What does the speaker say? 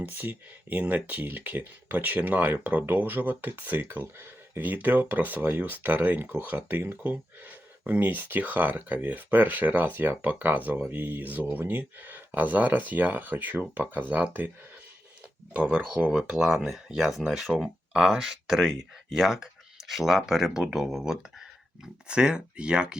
І не тільки. Починаю продовжувати цикл відео про свою стареньку хатинку в місті Харкові. В перший раз я показував її зовні, а зараз я хочу показати поверхові плани. Я знайшов аж три, як йшла перебудова. От це як.